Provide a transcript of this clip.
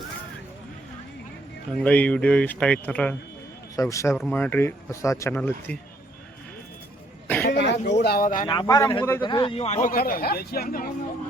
ಹಂಗೆ ಈ ವಿಡಿಯೋ ಇಷ್ಟ ಆಯ್ತಾರ ಸಬ್ಸ್ಕ್ರೈಬ್ ಮಾಡಿರಿ, ಹೊಸ ಚಾನಲ್ ಐತಿ. ವ್ಯಾಪಾರ ಮುಗ್ದೈತೆ.